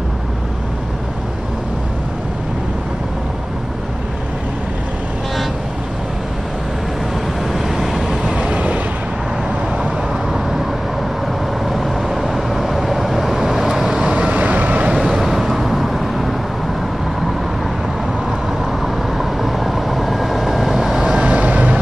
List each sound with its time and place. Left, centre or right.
7.5 s vehicle: centre
8.2 s train: right
11.6 s vehicle: centre
14.1 s vehicle: right
15.1 s vehicle: centre
19.1 s vehicle: centre
21.3 s vehicle: right